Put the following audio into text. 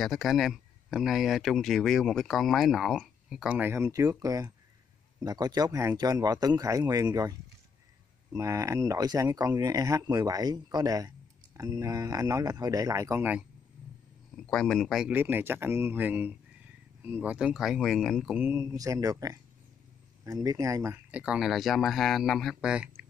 Chào tất cả anh em, hôm nay Trung review một cái con máy nổ. Cái con này hôm trước là có chốt hàng cho anh Võ Tấn Khải Huyền rồi, mà anh đổi sang cái con EH17 có đề. Anh nói là thôi để lại con này. Mình quay clip này chắc anh Huyền, anh Võ Tấn Khải Huyền anh cũng xem được đấy, anh biết ngay mà. Cái con này là Yamaha 5HP.